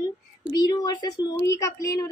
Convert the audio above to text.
Biru versus मोही का plane हो।